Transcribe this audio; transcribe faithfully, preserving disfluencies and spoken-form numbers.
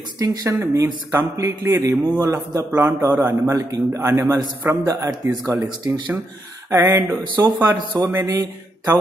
Extinction means completely removal of the plant or animal king, animals from the earth is called extinction. And so far so many